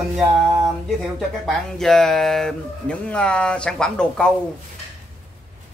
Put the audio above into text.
Mình giới thiệu cho các bạn về những sản phẩm đồ câu.